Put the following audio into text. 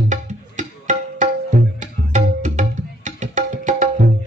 (no speech)